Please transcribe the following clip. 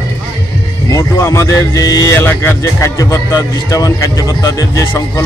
মোটু আমাদের যে এই এলাকার যে কার্যকর্তা, নিষ্ঠাবান কার্যকর্তাদের যে সংকল্প।